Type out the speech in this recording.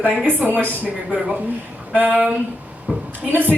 Thank you so much ನಿಮ್ಮಿಬ್ಬರಿಗೂ. ಇನ್ನು.